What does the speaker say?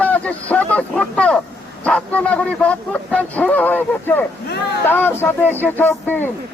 যে স্বতঃস্ফূর্ত ছাত্র নাগরিক অভ্যুত্থান শুরু হয়ে গেছে, তার সাথে এসে যোগ দিন।